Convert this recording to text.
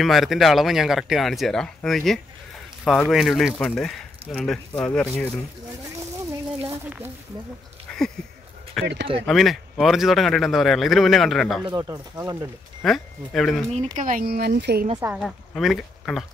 ഈ മരത്തിന്റെ അളവ് ഞാൻ കറക്റ്റ് കാണിച്ചു തരാം. അത് നോക്കി, ഫാഗു അതിന്റെ ഉള്ളിൽ ഇപ്പം ഉണ്ട്. അതുകൊണ്ട് ഫാഗു ഇറങ്ങി വരുന്നു. അമീനെ, ഓറഞ്ച് തോട്ടം കണ്ടിട്ട് എന്താ പറയാനുള്ളത്? ഇതിന് മുന്നേ കണ്ടിട്ടുണ്ടോ? ഞാൻ കണ്ടിട്ടുണ്ട്. എവിടെ നിന്ന്? അമീനൊക്കെ ഭയങ്കര ഫേമസ് ആളാണ്. അമീനൊക്കെ കണ്ടോ?